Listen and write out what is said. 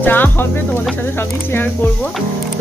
যা হবে তোমাদের সাথে সবই শেয়ার করব।